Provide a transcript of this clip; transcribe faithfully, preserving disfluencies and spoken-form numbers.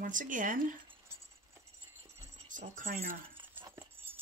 Once again, it's all kind of